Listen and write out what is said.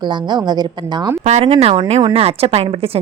உங்கள் விருப்பம்தான். பாருங்கள், நான் ஒன்றே ஒன்று அச்சை பயன்படுத்தி.